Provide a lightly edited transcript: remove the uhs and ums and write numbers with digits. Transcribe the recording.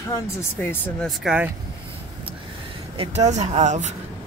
Tons of space in this guy. It does have